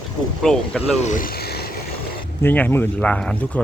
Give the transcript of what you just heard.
ปลูกโปร่งกันเลย นี่ไงหมื่นล้านทุกคน